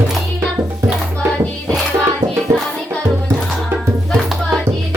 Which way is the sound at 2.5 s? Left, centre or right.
Right.